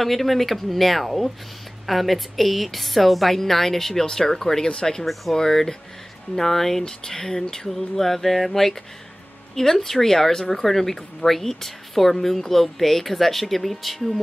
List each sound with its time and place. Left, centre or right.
0.0 s speech: centre
6.8 s speech: left; by 14.2 s centre